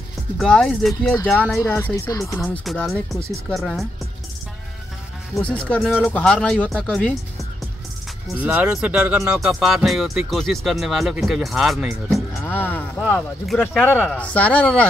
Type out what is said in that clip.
Guys देखिए जा नहीं रहा सही से, लेकिन हम इसको डालने की कोशिश कर रहे हैं। कोशिश करने वालों को हार नहीं होता कभी। लहरों से डरकर नौका पार नहीं होती, कोशिश करने वालों की कभी हार नहीं होती। हाँ। वाह वाह, जी पूरा सारा रहा। सारा रहा।